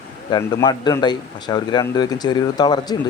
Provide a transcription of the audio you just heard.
രണ്ട് മഡ് ഉണ്ടായി. പക്ഷെ അവർക്ക് രണ്ടുപേർക്കും ചെറിയൊരു തളർച്ചയുണ്ട്.